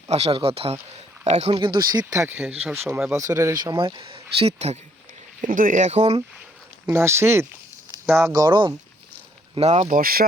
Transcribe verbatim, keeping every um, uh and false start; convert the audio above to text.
আসার কথা। এখন কিন্তু শীত থাকে সব সময়, বছরের এই সময় শীত থাকে, কিন্তু এখন না শীত, না গরম, না বর্ষা।